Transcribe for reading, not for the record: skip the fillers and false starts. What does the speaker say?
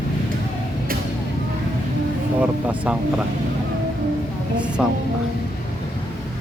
Porta Sacra. Sancta.